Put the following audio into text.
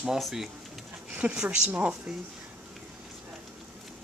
Small fee. For a small fee.